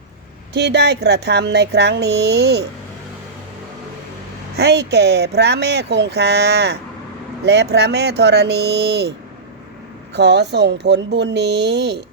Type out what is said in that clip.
ที่ได้กระทำในครั้งนี้ ให้แก่พระแม่คงคา และพระแม่ธรณี ขอส่งผลบุญนี้